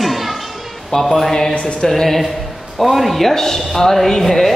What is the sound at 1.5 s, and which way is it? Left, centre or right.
Speech, left.